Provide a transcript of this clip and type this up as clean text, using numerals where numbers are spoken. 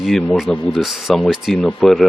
Її можна буде самостійно.